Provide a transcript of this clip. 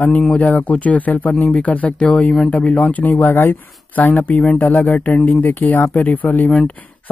Earning हो जाएगा, कुछ सेल्फ अर्निंग भी कर सकते हो। इवेंट अभी लॉन्च नहीं हुआ है guys, sign up event अलग है, ट्रेंडिंग देखिए यहाँ पे, रेफरल इवेंट।